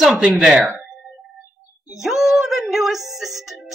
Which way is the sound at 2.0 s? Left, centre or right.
Centre.